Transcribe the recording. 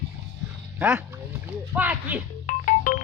ฮะ ป้ากี่